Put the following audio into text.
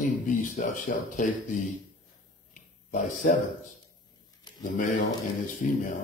Beast thou shalt take thee by sevens, the male and his female.